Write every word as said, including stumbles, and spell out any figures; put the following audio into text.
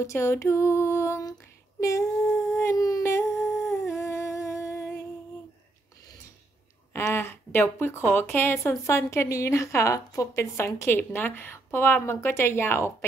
เจ้าดวงเดือนเนย อ่ะเดี๋ยวปุ้ยขอแค่สั้นๆแค่นี้นะคะพอเป็นสังเขปนะ เพราะว่ามันก็จะยาวออกไป